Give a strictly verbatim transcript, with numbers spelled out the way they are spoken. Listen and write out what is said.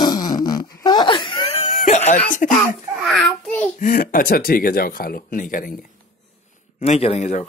अच्छा अच्छा ठीक है, जाओ खा लो, नहीं करेंगे, नहीं करेंगे, जाओ।